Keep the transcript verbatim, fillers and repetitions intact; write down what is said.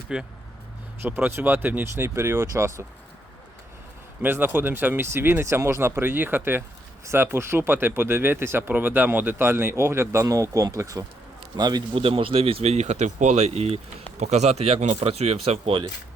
Щоб працювати в нічний період часу. Ми знаходимося в місті Вінниця, можна приїхати, все пощупати, подивитися, проведемо детальний огляд даного комплексу. Навіть буде можливість виїхати в поле і показати, як воно працює все в полі.